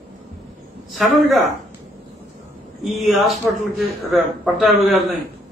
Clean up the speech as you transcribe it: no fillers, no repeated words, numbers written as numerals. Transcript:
Sudden గా ఈ హాస్పిటల్కి పట్టాభి గారిని.